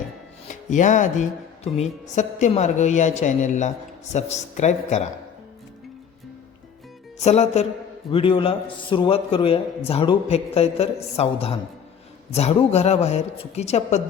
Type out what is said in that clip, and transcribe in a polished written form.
याआधी तुम्ही सत्यमार्ग या चॅनेलला सबस्क्राईब करा. चला तर व्हिडिओला सुरुवात करूया. झाडू फेकताय तर सावधान. झाडू घराबाहेर चुकीच्या पद्धतीने.